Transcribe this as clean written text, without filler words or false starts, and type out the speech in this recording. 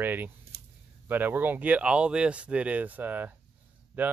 Ready. But we're gonna get all this that is done.